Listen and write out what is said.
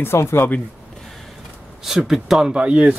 Something I've been should be done about years.